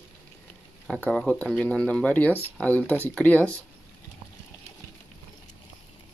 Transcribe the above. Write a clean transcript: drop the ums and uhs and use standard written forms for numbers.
Acá abajo también andan varias, adultas y crías.